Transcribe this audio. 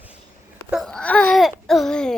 เอ้ยเอ้ย